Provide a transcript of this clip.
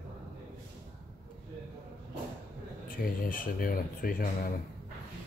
这已经16了，追上来了。